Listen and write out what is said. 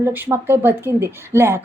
లక్ష్మక్కే బతికింది. లేక.